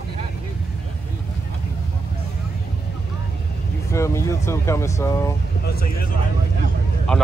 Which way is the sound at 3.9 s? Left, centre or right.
Centre.